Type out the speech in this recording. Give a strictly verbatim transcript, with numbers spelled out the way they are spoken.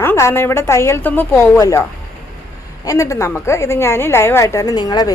കാരണം ഇവിടെ തയ്യൽ തുമ്പ് പോവുമല്ലോ. എന്നിട്ട് നമുക്ക് ഇത് ഞാൻ ലൈവായിട്ട് തന്നെ നിങ്ങളെ.